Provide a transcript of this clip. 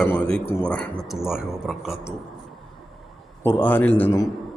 അലൈക്കും വറഹ്മത്തുള്ളാഹി വബറകാതുഹു. ഖുർആനിൽ നിന്നും.